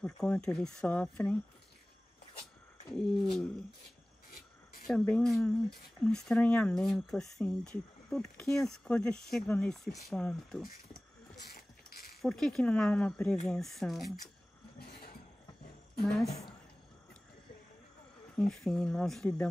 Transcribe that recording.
Por quanto eles sofrem e também um estranhamento assim de por que as coisas chegam nesse ponto, por que que não há uma prevenção? Mas, enfim, nós lidamos.